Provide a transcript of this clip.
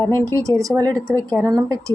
കാരണം എനിക്ക് വിചാരിച്ച പോലെ എടുത്ത് വെക്കാനൊന്നും പറ്റി.